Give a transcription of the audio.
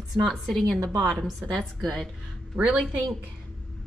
It's not sitting in the bottom, so that's good. Really think